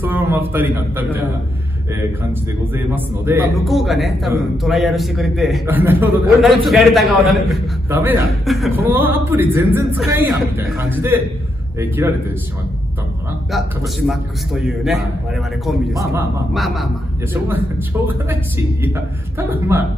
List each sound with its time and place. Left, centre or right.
0.0 s a man's voice: centre
2.7 s a man's voice: centre
13.5 s a man's voice: centre
15.9 s a man's voice: centre
16.5 s a man's voice: centre